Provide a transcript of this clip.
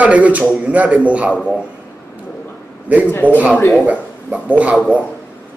你去嘈完咧，你冇效果，你冇效果嘅，冇效果。